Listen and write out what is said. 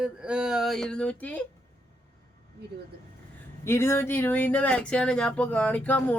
220. 220-ന്റെ മാക്സിയാണ് ഞാൻ ഇപ്പൊ കാണിക്കാൻ.